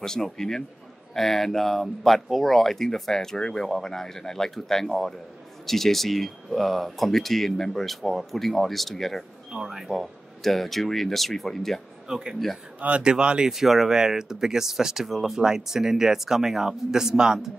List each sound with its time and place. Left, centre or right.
0.0 s speech: centre
9.5 s speech: centre
12.1 s speech: centre
13.5 s speech: centre